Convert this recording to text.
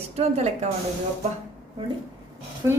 ಎಷ್ಟು ಅಂತ ಲೆಕ್ಕ ಮಾಡೋದು ಅಪ್ಪ ನೋಡಿ ಫುಲ್.